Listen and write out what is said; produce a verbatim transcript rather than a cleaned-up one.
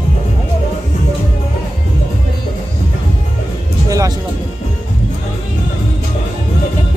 ले लो आशीर्वाद।